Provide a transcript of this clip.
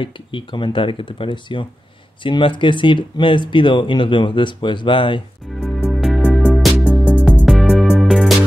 Y comentar qué te pareció. Sin más que decir, me despido y nos vemos después. Bye.